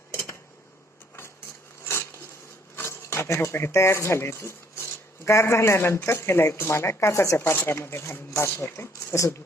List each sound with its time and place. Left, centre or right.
1.8 s a sound: left
2.7 s speech: left
7.3 s speech: left